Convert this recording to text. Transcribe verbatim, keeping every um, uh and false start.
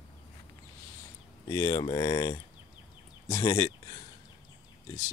Yeah, man. This